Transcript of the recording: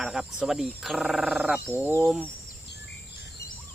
แล้วครับ สวัสดีครับผม